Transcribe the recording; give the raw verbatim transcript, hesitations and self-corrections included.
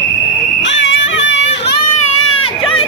Oya, oya, oya! Join.